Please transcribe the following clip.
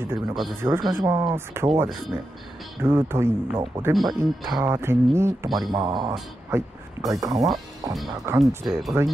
テレビのカズです。よろしくお願いします。今日はですね、ルートインの御殿場インター店に泊まります。はい、外観はこんな感じでござい